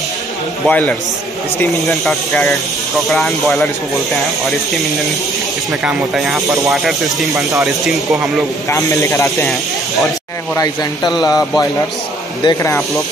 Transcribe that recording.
Boilers, steam engine का कोकरान boiler इसको बोलते हैं और स्टीम इंजन इसमें काम होता है। यहाँ पर वाटर से स्टीम बनता है और स्टीम को हम लोग काम में लेकर आते हैं। और होराइजेंटल बॉयलर्स देख रहे हैं आप लोग।